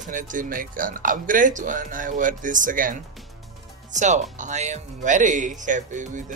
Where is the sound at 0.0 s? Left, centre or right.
Right.